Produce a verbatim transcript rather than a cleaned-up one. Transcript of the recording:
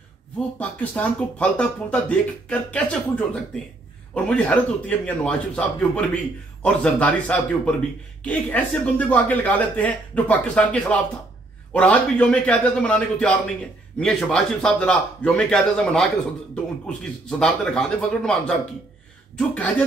वो पाकिस्तान को फलता फूलता देख कर कैसे खुश हो सकते हैं? और मुझे हैरत होती है मियां नवाज शरीफ साहब के ऊपर भी और जरदारी साहब के ऊपर भी कि एक ऐसे बंदे को आगे लगा लेते हैं जो पाकिस्तान के खिलाफ था और आज भी योम कायद आज़म मनाने को तैयार नहीं है। मियां शहबाज शरीफ साहब जरा योम कायद आज़म मना के तो उसकी सदारत रखा दे फजलुर रहमान साहब की, जो कायद।